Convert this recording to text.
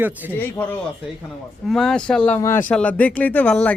এই ঘরেও আছে, এইখানেও আছে। মাশাআল্লাহ মাশাআল্লাহ, দেখলেই তো ভালো লাগে।